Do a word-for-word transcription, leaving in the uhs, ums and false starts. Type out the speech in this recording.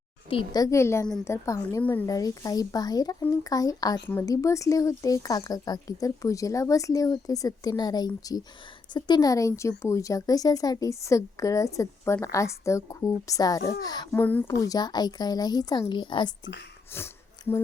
तिथं गेल्यानंतर पाहुणे मंडळी काही बाहेर आणि काही आतमध्ये बसले होते. काका काकी तर पूजेला बसले होते सत्यनारायणची. सत्यनारायणची पूजा कशासाठी? सगळं सत्पन असतं खूप सारं, म्हणून पूजा ऐकायलाही चांगली असती. म्हणून.